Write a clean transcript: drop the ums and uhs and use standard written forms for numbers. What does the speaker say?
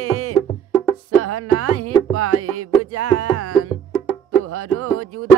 सह नाही पाइब जान तोहरो जुदा।